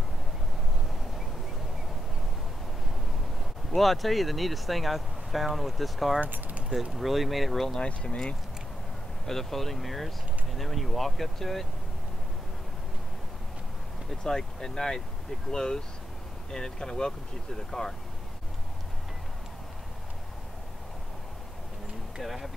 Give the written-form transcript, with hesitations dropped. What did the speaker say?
Well, I tell you, the neatest thing I found with this car that really made it real nice to me are the folding mirrors. And then when you walk up to it, it's like at night it glows and it kind of welcomes you to the car. And you got to have the